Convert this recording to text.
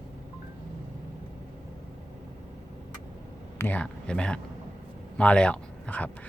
นี่ฮะ เห็นไหมฮะ มาแล้วนะครับ